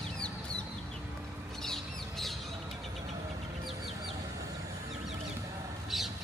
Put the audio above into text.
(no speech)